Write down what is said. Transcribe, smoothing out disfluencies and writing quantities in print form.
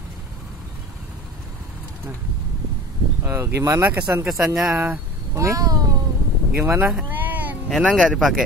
Nah. Oh, gimana kesan-kesannya, Umi? Wow. Gimana? Keren. Enak nggak dipakai?